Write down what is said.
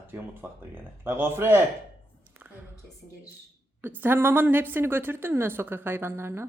Yatıyor mutfakta gene. La gofret! Aynen, kesin gelir. Sen mamanın hepsini götürdün mü sokak hayvanlarına?